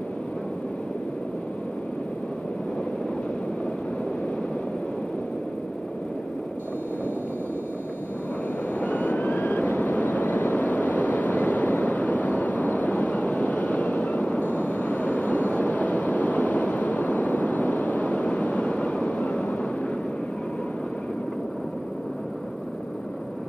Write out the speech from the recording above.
(no speech)